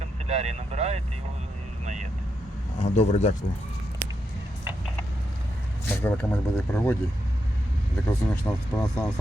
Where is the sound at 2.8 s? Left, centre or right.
Left.